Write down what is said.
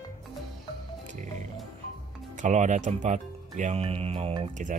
Oke. Kalau ada tempat yang mau kita